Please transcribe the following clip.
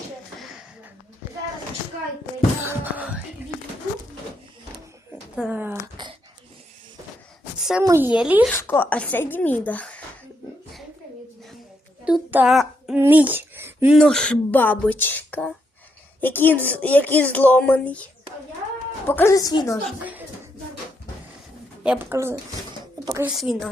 Зараз чекайте, я відійду. Так. Це моє ліжко, а це Діміда. Тут мій нож бабочка, який зломаний. Покажи свій ножик. Я покажу свій ножик.